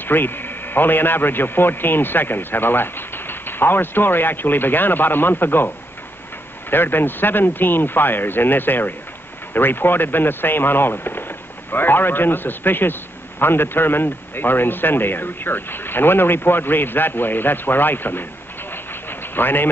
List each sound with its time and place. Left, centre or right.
0.0 s a man's voice: left
6.7 s a man's voice: left
18.7 s vehicle: left